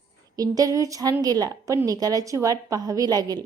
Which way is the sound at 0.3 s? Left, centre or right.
Centre.